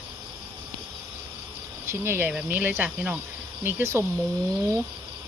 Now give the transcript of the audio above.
ชิ้นใหญ่ๆ แบบนี้เลยจ้ะพี่น้อง นี่คือส้มหมู